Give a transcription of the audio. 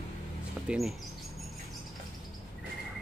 Seperti ini.